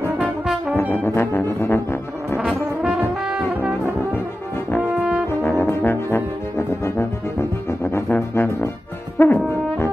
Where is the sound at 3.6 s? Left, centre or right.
Right.